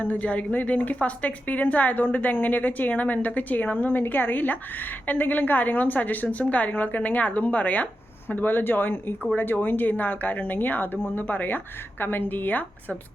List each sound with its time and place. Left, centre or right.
0.0 s a woman's voice: left